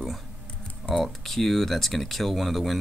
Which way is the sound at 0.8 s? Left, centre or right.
Left.